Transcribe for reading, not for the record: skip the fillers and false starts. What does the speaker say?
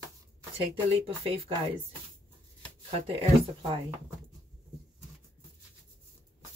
Take the leap of faith, guys. Cut the air supply.